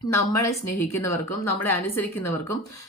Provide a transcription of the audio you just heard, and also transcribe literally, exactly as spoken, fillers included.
നമ്മളെ സ്നേഹിക്കുന്നവർക്കും നമ്മളെ അനുസരിക്കുന്നവർക്കും.